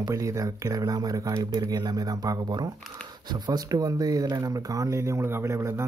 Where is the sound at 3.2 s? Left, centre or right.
Right.